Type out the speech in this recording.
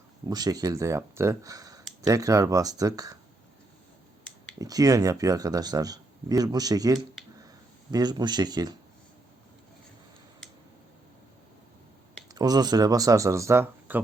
Bu şekilde yaptı. Tekrar bastık. İki yön yapıyor arkadaşlar. Bir bu şekil, bir bu şekil. Uzun süre basarsanız da